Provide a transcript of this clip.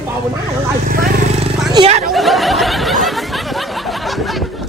Bò mình má được rồi. Gì hết?